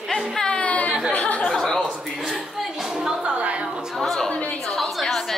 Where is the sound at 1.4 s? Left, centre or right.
Centre.